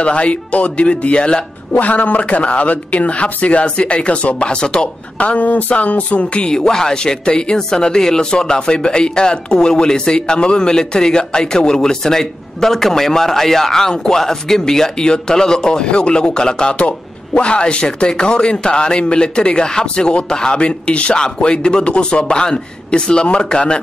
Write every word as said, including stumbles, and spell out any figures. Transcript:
Leedahay oo dibadda yaala, waxaana markan adag in xabsigaasi ay ka soo baxsato. Aung San Suu Kyi waxaa sheegtay in sanadihii lasoo dhaafayba ay aad u welwelaysay amaba militariga ay ka welwelsanayd. Dalka Myanmar ayaa caan ku ah afgembiga iyo talada oo xoog lagu kala qaato. Waxa ay sheegtay ka hor inta aanay militariga xabsiga u taxaabin in shacabku ay dibadda u soo baxaan, isla markaana.